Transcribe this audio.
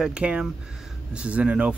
Head cam. This is in an